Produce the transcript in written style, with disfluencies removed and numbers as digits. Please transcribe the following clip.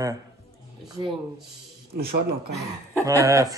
Gente. Não chora não, calma. É.